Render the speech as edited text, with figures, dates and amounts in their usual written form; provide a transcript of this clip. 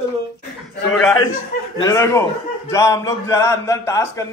So guys ये देखो, जहाँ हम लोग जरा अंदर टास्क करने।